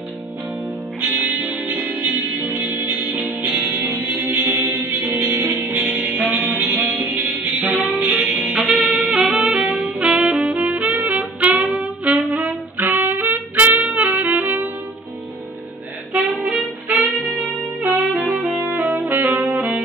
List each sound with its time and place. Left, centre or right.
1.1 s music: right
9.3 s saxophone: centre
16.1 s saxophone: right
18.3 s saxophone: right